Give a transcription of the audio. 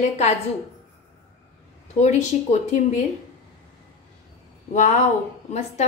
काजू, थोडीशी कोथिंबीर. वाव, मस्त.